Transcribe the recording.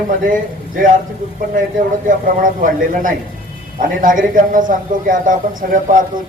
मध्ये जे आर्थिक उत्पन्न आहे तेवढं त्या प्रमाणात वाढलेलं नाही. आणि नागरिकांना सांगतो की आता आपण सगळं पाहतो.